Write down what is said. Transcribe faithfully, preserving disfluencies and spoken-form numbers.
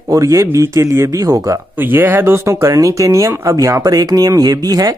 और ये बी के लिए भी होगा। तो ये है दोस्तों करनी के नियम। अब यहाँ पर एक नियम ये भी है।